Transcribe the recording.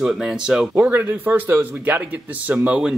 it, man. So what we're going to do first, though, is we got to get this Samoan